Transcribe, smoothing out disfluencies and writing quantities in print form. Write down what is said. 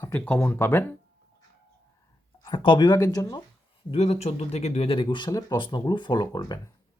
আপনি কমন পাবেন। আর ক বিভাগের জন্য 2014 থেকে 2021 সালের প্রশ্নগুলো ফলো করবেন।